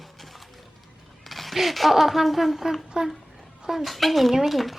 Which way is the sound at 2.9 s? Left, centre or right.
Centre.